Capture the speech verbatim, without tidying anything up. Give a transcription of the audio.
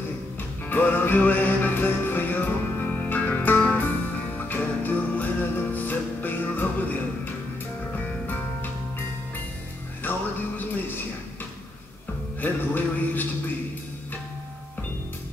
But I'll do anything for you. I can't do anything except be in love with you. And all I do is miss you and the way we used to be.